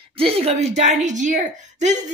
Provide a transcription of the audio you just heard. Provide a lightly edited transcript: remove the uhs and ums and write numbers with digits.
This is gonna be Donnie's year. This is